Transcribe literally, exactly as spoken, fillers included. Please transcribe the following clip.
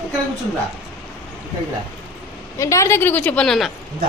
ఇక్కడ కూర్చుందిరా, ఇక్కడికి రా. డాడీ దగ్గర కూర్చోపో నాన్న.